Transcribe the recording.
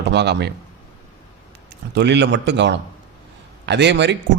அமையும். தொழிலில் மட்டும் கவனம். அதே மாதிரி.